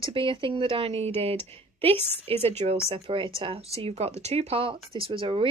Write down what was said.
To be a thing that I needed. This is a drill separator. So you've got the two parts. This was a